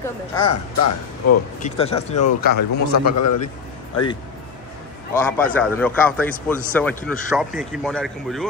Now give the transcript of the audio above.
Ah, tá. Ô, o que que tá achando do meu carro aí? Vou mostrar pra galera ali. Aí. Ó, rapaziada, meu carro tá em exposição aqui no shopping, aqui em Balneário Camboriú.